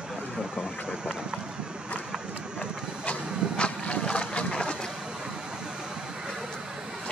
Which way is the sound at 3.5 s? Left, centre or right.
Left.